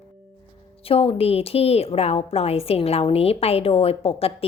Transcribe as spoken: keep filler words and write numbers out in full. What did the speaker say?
โชคดีที่เราปล่อยสิ่งเหล่านี้ไปโดยปกติ